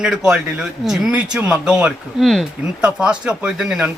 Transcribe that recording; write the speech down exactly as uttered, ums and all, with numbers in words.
Hundred క్వాలిటీలు, జిమ్మిచ్చు మగ్గం work. ఇంత ఫాస్ట్ గా పోయిందని నేను.